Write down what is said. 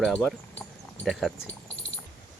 আবার দেখাচ্ছি।